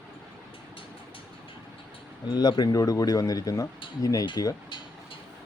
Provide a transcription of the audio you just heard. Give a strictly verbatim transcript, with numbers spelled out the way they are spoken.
നല്ല പ്രിന്റോട് കൂടി വന്നിരിക്കുന്ന ഈ നൈറ്റികൾ.